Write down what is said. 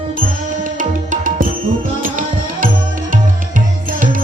तुका.